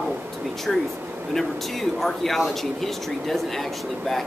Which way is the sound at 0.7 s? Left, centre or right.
Centre.